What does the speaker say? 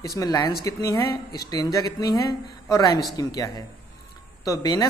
इसमें लाइंस कितनी हैं, स्टेंजा कितनी है और राइम स्कीम क्या है। तो वेनस।